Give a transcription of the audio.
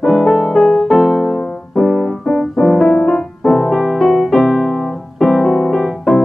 (no speech)